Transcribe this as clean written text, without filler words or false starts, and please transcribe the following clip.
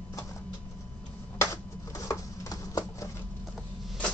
(no speech)